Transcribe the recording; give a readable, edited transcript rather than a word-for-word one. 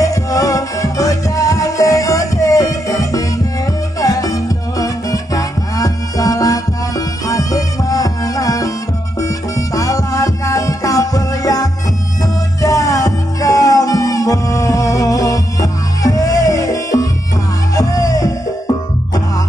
Jangan salahkan adik mengandung, salahkan kabel yang sudah kembung.